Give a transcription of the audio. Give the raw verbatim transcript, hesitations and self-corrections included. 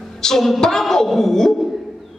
So mpango huu.